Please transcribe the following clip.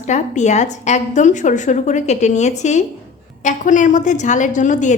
পেঁয়াজ একদম সরু সরু করে কেটে নিয়েছি। এখন এর মধ্যে ঝালের জন্য দিয়ে